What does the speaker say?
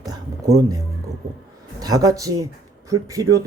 뭐 그런 내용인 거고, 다 같이 풀 필요도.